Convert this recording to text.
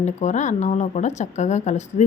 కూర అన్నంలో కూడా చక్కగా కలుస్తుంది.